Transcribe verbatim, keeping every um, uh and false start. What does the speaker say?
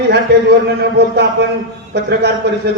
ह्या स्टेजवर न बोलता आपण पत्रकार परिषद.